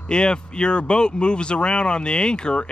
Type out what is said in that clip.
If your boat moves around on the anchor